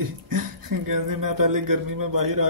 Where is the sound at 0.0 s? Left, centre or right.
Right.